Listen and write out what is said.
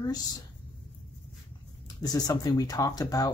This is something we talked about.